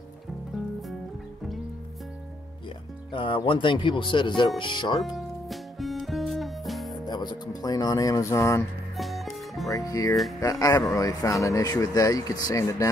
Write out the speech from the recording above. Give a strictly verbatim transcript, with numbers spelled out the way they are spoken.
Yeah. Uh, one thing people said is that it was sharp. Uh, that was a complaint on Amazon. Right here. I haven't really found an issue with that. You could sand it down.